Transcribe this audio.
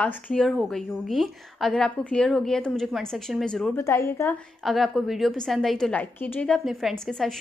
Clear हो गई होगी। अगर आपको क्लियर हो गया है तो मुझे कमेंट सेक्शन में ज़रूर बताइएगा। अगर आपको वीडियो पसंद आई तो लाइक कीजिएगा, अपने फ्रेंड्स के साथ।